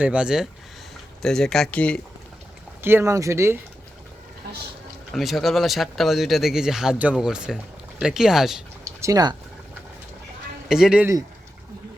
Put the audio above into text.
বাজে। তো এই যে কাকি, কি এর মাংসটি? আমি সকালবেলা 7টা বাজে ওইটা দেখি যে হাঁস জব করছে। এটা কি হাঁস? চীনা? এই যে রেডি।